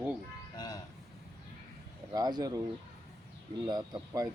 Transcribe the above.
ಹೋಗು. ರಾಜರು ಇಲ್ಲ, ತಪ್ಪಾಯ್ತು.